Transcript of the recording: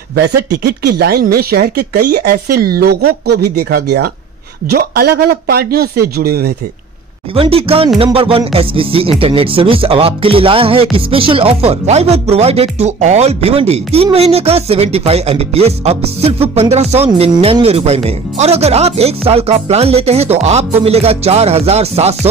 वैसे टिकट की लाइन में शहर के कई ऐसे लोगों को भी देखा गया जो अलग अलग पार्टियों से जुड़े हुए थे। भिवंडी का number 1 SBC internet service अब आपके लिए लाया है एक special offer, fibre provided to all Bhiwandi. 3 महीने का 75 Mbps अब सिर्फ 1599 रुपए में, और अगर आप एक साल का प्लान लेते हैं तो आपको मिलेगा 4700।